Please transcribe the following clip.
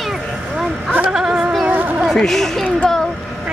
Fish. You can go.